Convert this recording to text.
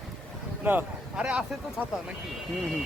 না। আরে আছে তো ছাতা নাকি? হুম হুম।